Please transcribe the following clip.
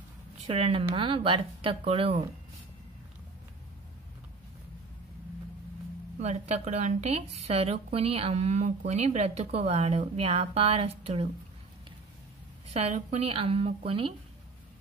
చూడండమ్మా, వర్తకుడు. వర్తకుడు అంటే సరుకుని అమ్ముకుని బ్రతుకువాడు, వ్యాపారస్తుడు. సరుకుని అమ్ముకుని.